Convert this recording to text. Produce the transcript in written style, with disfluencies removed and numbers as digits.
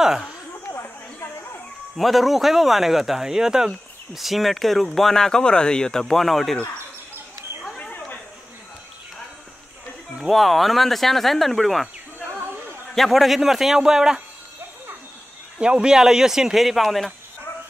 म त रुखै पो भनेको त, यो त सिमेन्टकै रुख बनाएको पो रहेछ, यो त बनावटी रुख। वा हनुमान त सानो छ नि त नि बुढी। उहाँ यहाँ फोटो खिच्नुपर्छ, यहाँ उभो एउटा, यहाँ उभिहाल, यो सिन फेरि पाउँदैन।